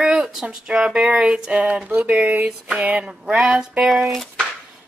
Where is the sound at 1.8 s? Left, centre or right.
Right.